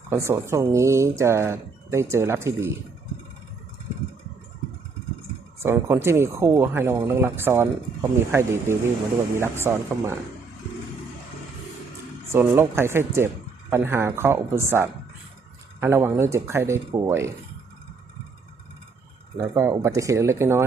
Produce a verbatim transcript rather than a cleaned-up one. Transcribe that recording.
คนโสดช่วงนี้จะได้เจอรักที่ดี ส่วนคนที่มีคู่ให้ระวังเรื่องรักซ้อนเพราะมีไพ่ The Devil มาด้วยมีรักซ้อนเข้ามา ส่วนโรคภัยไข้เจ็บปัญหาข้ออุปสรรค ให้ระวังเรื่องเจ็บไข้ได้ป่วย แล้วก็อุบัติเหตุเล็กๆน้อย